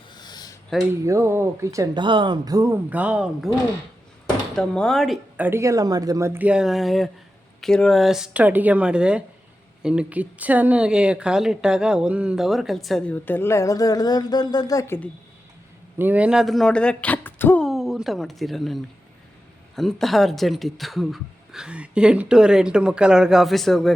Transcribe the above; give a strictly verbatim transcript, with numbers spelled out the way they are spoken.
ಅಯ್ಯೋ, kitchen dam ಢೂಮ್ dam ಢೂಮ್ ಅಂತ ಮಾಡಿ ಅಡುಗೆಲ್ಲ ಮಾಡಿದೆ. ಮಧ್ಯಾಹ್ನ ಕಿರುವಷ್ಟು ಅಡುಗೆ ಮಾಡಿದೆ. ಇನ್ನು ಕಿಚನ್ಗೆ ಕಾಲಿಟ್ಟಾಗ ಒಂದು ಅವರ್ ಕೆಲಸ ಅದು. ಇವತ್ತೆಲ್ಲ ಎಳೆದು ಎಳೆದು ಎಳೆದು ಎಳೆದು ಎಳೆದು ಹಾಕಿದ್ದೀನಿ. ನೀವೇನಾದರೂ ನೋಡಿದರೆ ಕ್ಯಾಕ್ ಥೂ ಅಂತ ಮಾಡ್ತೀರ ನನಗೆ. ಅಂತಹ ಅರ್ಜೆಂಟ್ ಇತ್ತು. ಎಂಟೂವರೆ, ಎಂಟು ಮುಕ್ಕಾಲೊಳಗೆ ಆಫೀಸ್ ಹೋಗ್ಬೇಕು.